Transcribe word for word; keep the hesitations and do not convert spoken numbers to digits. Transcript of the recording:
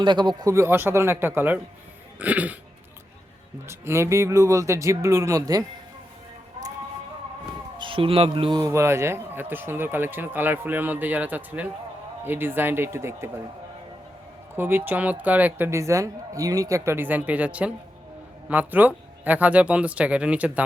দেখাবো খুবই অসাধারণ একটা colour, navy blue বলতে ডিপ ব্লুর মধ্যে সুরমা ব্লু বলা যায়। এত সুন্দর কালেকশন, কালারফুলের মধ্যে যারা চাচ্ছিলেন এই ডিজাইনটা একটু দেখতে পারেন। খুবই চমৎকার একটা ডিজাইন, ইউনিক একটা ডিজাইন পেয়ে যাচ্ছেন মাত্র এক হাজার পঞ্চাশ টাকা। এটা নিচের দাম।